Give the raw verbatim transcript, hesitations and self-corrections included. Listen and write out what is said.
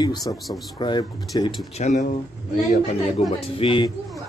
Usisahau kusubscribe kupitia YouTube channel, na hii hapa ni Yagomba T V.